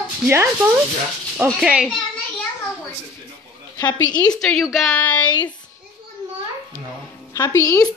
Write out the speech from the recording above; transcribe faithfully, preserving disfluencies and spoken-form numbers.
Yeah, ¿todo? Yeah. Okay. I found a yellow one. Happy Easter, you guys. There's one more. No. Happy Easter.